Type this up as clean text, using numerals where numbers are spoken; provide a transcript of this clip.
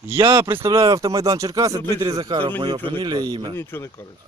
Я представляю Автомайдан Черкасы, Дмитрий Ну, то й що? Це мені Захаров, мое фамилия и нічого не каже. имя. Мені нічого не кажуть.